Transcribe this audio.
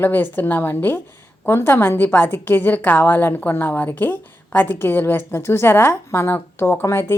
వేస్తున్నామండి. కొంతమంది 25 కేజీలు కావాలనుకున్న వారికి 25 కేజీలు వేస్తున్నాం. చూసారా, మన తూకం అయితే.